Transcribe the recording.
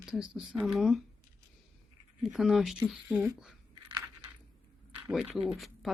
To jest to samo. Kilkanaście sztuk. Oj, tu.